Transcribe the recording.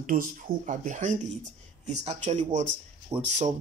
Those who are behind it is actually what would solve.